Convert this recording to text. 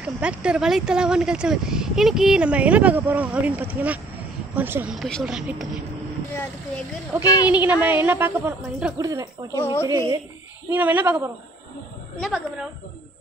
Welcome back to வலைத்தளவான் culture. இன்னைக்கு நம்ம என்ன பார்க்க போகிறோம் அப்படின்னு பார்த்தீங்கன்னா, ஒரு நிமிஷம் நான் போய் சொல்கிறேன், வெயிட் பண்ணுங்க. ஓகே, இன்னைக்கு நம்ம என்ன பார்க்க போகிறோம்? நான் இன்ட்ரோ கொடுத்துட்டேன். ஓகே, உங்களுக்கு தெரியுது. இன்னைக்கு நம்ம என்ன பார்க்க போகிறோம்? என்ன பார்க்க போகிறோம்?